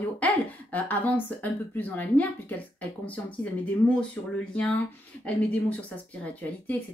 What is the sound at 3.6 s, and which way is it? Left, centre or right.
Speech, centre.